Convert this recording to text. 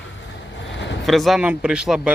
Фреза нам прийшла без.